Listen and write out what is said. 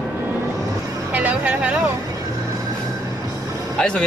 Hello, hello, hello. Also, wir